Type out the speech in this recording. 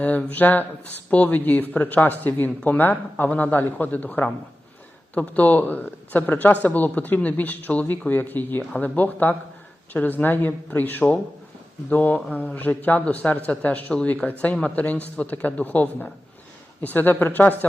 Вже в сповіді і в причасті він помер, а вона далі ходить до храму. Тобто це причастя було потрібне більше чоловікові, як її, але Бог так через неї прийшов до життя, до серця теж чоловіка. І це і материнство таке духовне. І святе причастя.